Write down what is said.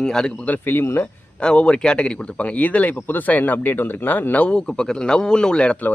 அதுக்கு பக்கத்தில் ஃபிலிம்னு ஒவ்வொரு கேட்டகரி கொடுத்துருப்பாங்க. இதில் இப்போ புதுசாக என்ன அப்டேட் வந்திருக்குன்னா, நவ்வுக்கு பக்கத்தில் நவ்வுன்னு உள்ள இடத்துல.